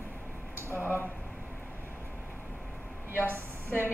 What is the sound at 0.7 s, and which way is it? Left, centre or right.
Speech, left.